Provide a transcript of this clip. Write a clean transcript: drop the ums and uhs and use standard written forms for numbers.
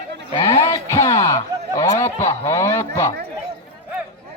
ఏకా! ఓబ్బా ఓబ్బా.